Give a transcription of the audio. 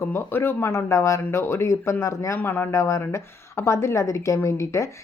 ഒരു മണം ഉണ്ടാവാറുണ്ട്, ഒരു ഈർപ്പം നിറഞ്ഞ മണം ഉണ്ടാവാറുണ്ട്. അപ്പോൾ അതില്ലാതിരിക്കാൻ വേണ്ടിയിട്ട്.